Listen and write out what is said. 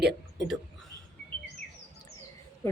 ಇದು.